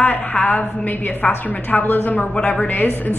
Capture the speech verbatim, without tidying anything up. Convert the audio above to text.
Have maybe a faster metabolism or whatever it is. And